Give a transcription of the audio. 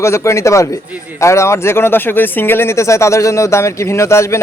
যোগাযোগ করে নিতে পারবে। আর আমার যে কোনো দর্শক যদি সিঙ্গেলে নিতে চায় তাদের জন্য দামের কি ভিন্নতা আসবে?